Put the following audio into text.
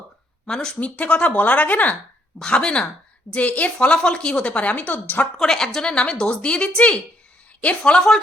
মানুষ মিথ্যে কথা বলার আগে না ভাবে না যে এর ফলাফল কি হতে পারে। আমি তো ঝট করে একজনের নামে দোষ দিয়ে দিচ্ছি, এর ফলাফল।